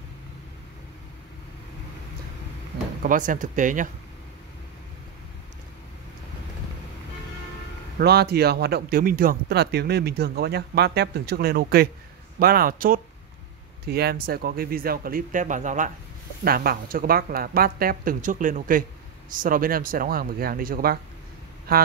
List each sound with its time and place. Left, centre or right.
3.0 s speech: right
8.0 s speech: right